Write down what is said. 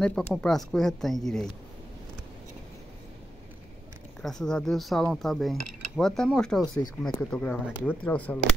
Nem pra comprar as coisas tem direito. Graças a Deus o salão tá bem. Vou até mostrar a vocês como é que eu tô gravando aqui. Vou tirar o celular.